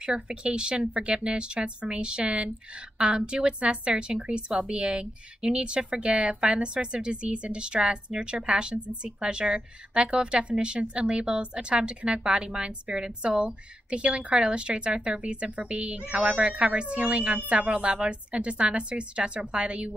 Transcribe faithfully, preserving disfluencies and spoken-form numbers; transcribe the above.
Purification, forgiveness, transformation. Um, do what's necessary to increase well-being. You need to forgive, find the source of disease and distress, nurture passions and seek pleasure, let go of definitions and labels, a time to connect body, mind, spirit, and soul. The healing card illustrates our third reason for being. However, it covers healing on several levels and does not necessarily suggest or imply that you